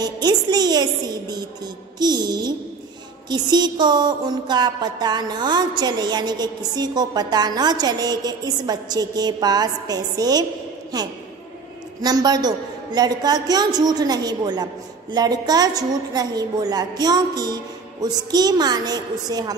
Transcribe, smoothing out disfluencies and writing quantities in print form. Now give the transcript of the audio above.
इसलिए सी दी थी कि किसी को उनका पता न चले, यानी कि किसी को पता न चले कि इस बच्चे के पास पैसे हैं। नंबर 2, लड़का क्यों झूठ नहीं बोला? लड़का झूठ नहीं बोला क्योंकि उसकी माँ ने उसे।